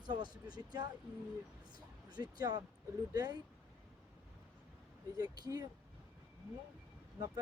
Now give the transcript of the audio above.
Собі життя і життя людей, які, ну, напевно.